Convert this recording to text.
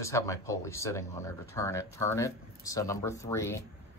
Just have my pulley sitting on her to turn it. So number 3.